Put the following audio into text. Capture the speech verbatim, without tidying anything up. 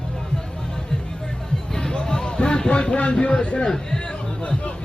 two point one viewers ka na.